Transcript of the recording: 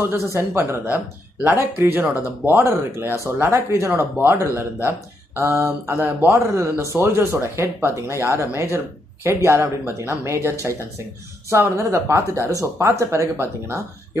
சோல்ஜர்ஸை send பண்ணுறத லடாக் ரீஜனோட அந்த border இருக்கு இல்லையா, ஸோ லடாக் ரீஜனோட பார்டர்ல இருந்த அந்த பார்டர்ல இருந்த சோல்ஜர்ஸோட ஹெட் பார்த்தீங்கன்னா யார், மேஜர் ஹெட் யார் அப்படின்னு பார்த்தீங்கன்னா மேஜர் சைத்தன் சிங். ஸோ அவர் வந்து இதை பார்த்துட்டாரு. ஸோ பார்த்த பிறகு பார்த்தீங்கன்னா